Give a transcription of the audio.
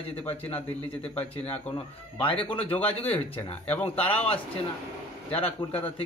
যেতে পারছি না, দিল্লি যেতে পারছি না, কোনো বাইরে কোনো যোগাযোগই হচ্ছে না এবং তারাও আসছে না যারা কলকাতা থেকে।